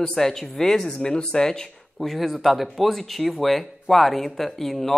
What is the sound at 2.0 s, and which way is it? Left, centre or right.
Speech, centre.